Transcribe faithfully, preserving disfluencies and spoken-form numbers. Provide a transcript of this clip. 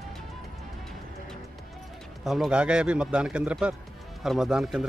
तो हम लोग आ गए अभी मतदान केंद्र पर और मतदान केंद्र।